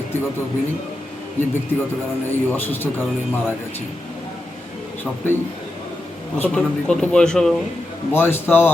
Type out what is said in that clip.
ব্যক্তিগত ওপিনিয়ন যে ব্যক্তিগত কারণে এই অসুস্থ কারণে মারা গেছে। সবটাই কত বয়স হবে? বয়স তাও।